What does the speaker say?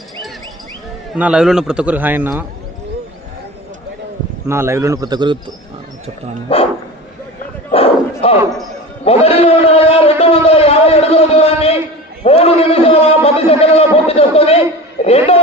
నా లైవ్లో ఉన్న ప్రతి ఒక్కరికి హాయ్ అన్న. నా లైవ్లో ఉన్న ప్రతి ఒక్కరికి చెప్తాను. మొదటి రౌండ్ 250 అడుగుల దూరాన్ని 3 నిమిషాల 10 సెకండ్లలో పూర్తి చేసుకొని రెండవ.